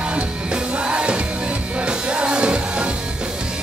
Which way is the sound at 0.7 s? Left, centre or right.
Centre.